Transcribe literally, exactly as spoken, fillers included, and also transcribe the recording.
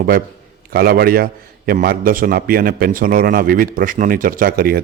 ભાઈ કાલાવાડિયા એ માર્ગદર્શન આપી અને પેન્શનરોના વિવિધ પ્રશ્નોની ચર્ચા કરી હતી.